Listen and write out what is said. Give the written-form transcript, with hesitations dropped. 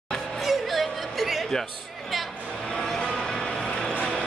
You really have to Yes. Now.